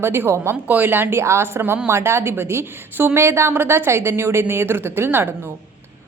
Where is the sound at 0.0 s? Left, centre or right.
Right.